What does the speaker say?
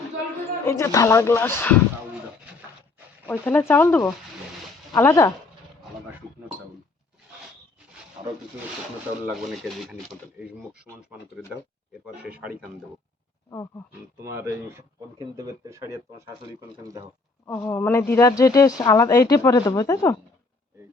এই যে থালা গ্লাস, ওই থালায় চাউল দেবো আলাদা? আলাদা শুকনো চাউল, আরো কিছু শুকনো চাউল লাগবে না, কেজি খানিক মতন। এই মুখ সমান সমান করে দাও, এরপর সেই শাড়ি খান দেবো। ওহো। তোমার এই কোনখান দেবে শাড়ি আর তোমার শাশুড়ি কোনখান দাও। ওহো, মানে দিদার যেটা আলাদা এইটা পরে দেবো, তাই তো? এই।